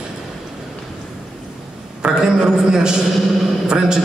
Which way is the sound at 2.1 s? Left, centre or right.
Centre.